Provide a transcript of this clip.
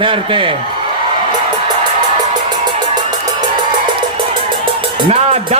Duterte. Na.